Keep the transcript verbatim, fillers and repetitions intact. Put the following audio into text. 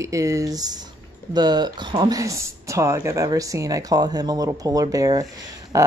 Is the calmest dog I've ever seen. I call him a little polar bear. Uh,